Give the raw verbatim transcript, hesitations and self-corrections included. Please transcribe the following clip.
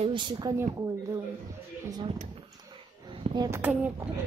Еще каникулы. Нет, каникулы.